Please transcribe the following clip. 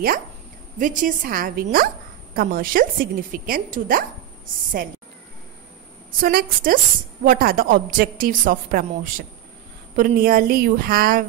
Which is having a commercial significance to the seller. So next is, what are the objectives of promotion? But nearly you have